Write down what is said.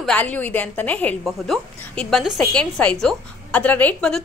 Value ಇದೆ ಅಂತಲೇ ಹೇಳಬಹುದು. ಇದು ಬಂದು ಸೆಕೆಂಡ್ ಸೈಜು, ಅದರ ರೇಟ್ ಬಂದು.